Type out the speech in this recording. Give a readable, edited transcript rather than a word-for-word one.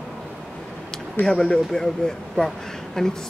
We have a little bit of it, but I need to